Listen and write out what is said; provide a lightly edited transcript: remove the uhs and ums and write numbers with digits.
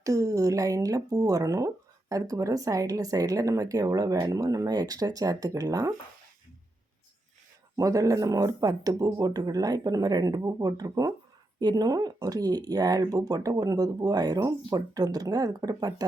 10 லைனில் பூ வரணும். அதுக்கு பிறகு சைடில் சைடில் நமக்கு எவ்வளோ வேணுமோ நம்ம எக்ஸ்ட்ரா சேர்த்துக்கிடலாம். முதல்ல நம்ம ஒரு 10 பூ போட்டுக்கிடலாம். இப்போ நம்ம 2 பூ போட்டிருக்கோம். இன்னும் ஒரு 7 பூ போட்டால் 9 பூ ஆயிரும். போட்டுட்டு வந்துருங்க. அதுக்கப்புறம் 10.